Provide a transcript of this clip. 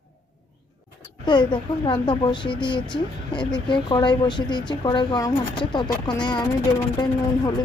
তো এই দেখো রান্না বসিয়ে দিয়েছি, এদিকে কড়াই বসিয়ে দিয়েছি, কড়াই গরম হচ্ছে। ততক্ষণে আমি বেগুনটায় নুন হলুদ।